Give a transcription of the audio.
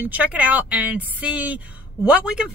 Check it out and see what we can